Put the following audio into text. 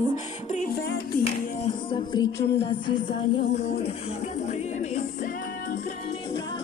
Privedi je sa pričom da si za njom lud. Kad primi se, okreni.